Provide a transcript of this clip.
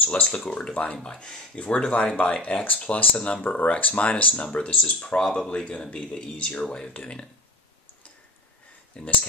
So let's look what we're dividing by. If we're dividing by x plus a number or x minus a number, this is probably going to be the easier way of doing it. In this